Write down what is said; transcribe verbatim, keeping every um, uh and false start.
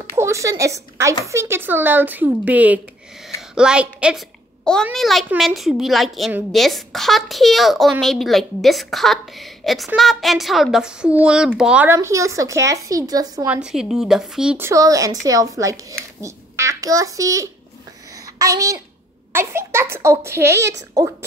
Portion is, I think it's a little too big. Like, it's only like meant to be like in this cut here, or maybe like this cut. It's not until the full bottom here. So K F C just wants to do the feature instead of like the accuracy. I mean, I think that's okay. It's okay.